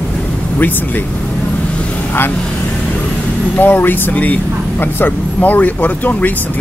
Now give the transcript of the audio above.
Recently, and more recently, I'm sorry, what I've done recently.